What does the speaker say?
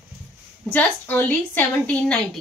Just only 1790।